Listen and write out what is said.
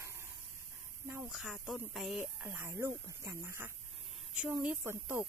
เน่าคาต้นไปหลายลูกเหมือนกันนะคะ ช่วงนี้ฝนตก